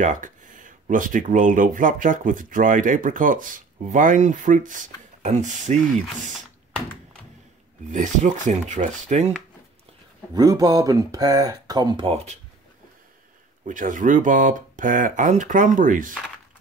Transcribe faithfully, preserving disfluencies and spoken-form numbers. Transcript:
Rustic rolled oat flapjack with dried apricots, vine fruits and seeds. This looks interesting. Rhubarb and pear compote, which has rhubarb, pear and cranberries.